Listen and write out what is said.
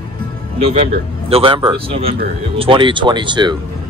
November. November. This November. It will 2022.